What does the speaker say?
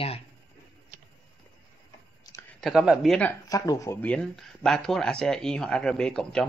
Theo các bạn biết á, phác đồ phổ biến ba thuốc là ACEI hoặc ARB cộng cho.